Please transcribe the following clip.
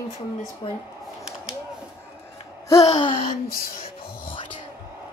From this point. I'm so bored.